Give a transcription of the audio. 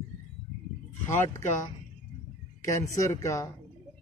Heart का, cancer का।